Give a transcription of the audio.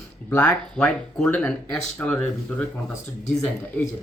Black, white, golden and ash কালারের ভিতরে কন্ট্রাস্টের ডিজাইনটা এই যে।